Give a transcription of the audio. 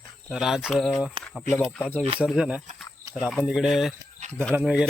तर आज आपल्या बाप्पाचं विसर्जन आहे, तर आपण तिकडे धरण वगैरे.